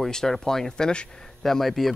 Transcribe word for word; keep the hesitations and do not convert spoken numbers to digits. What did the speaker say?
You start applying your finish. That might be a